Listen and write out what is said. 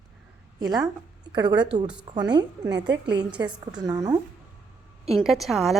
ఇలా ఇక్కడ కూడా తుడుచుకొని నేనైతే క్లీన్ చేసుకుంటున్నాను. ఇంకా చాలా.